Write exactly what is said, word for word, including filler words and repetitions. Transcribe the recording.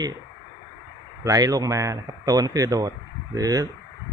ไหลลงมานะครับ โตนคือโดดหรือ